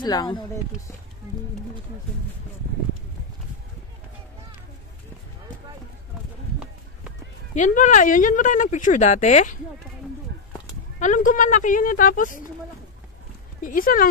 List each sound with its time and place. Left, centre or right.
0.0 s speech: centre
7.5 s speech: left
11.0 s speech: left
13.6 s speech: left